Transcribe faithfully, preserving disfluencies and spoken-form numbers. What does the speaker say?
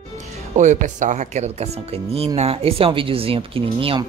Oi, pessoal, Raquel Educação Canina. Esse é um videozinho pequenininho.